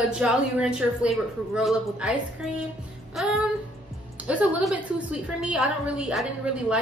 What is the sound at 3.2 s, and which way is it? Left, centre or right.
A woman's voice, centre.